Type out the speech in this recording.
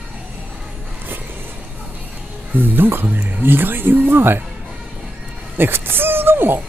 うん、なんかね、意外にうまい。ね、普通の